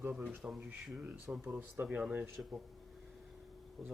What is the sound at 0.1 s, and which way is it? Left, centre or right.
Speech, centre.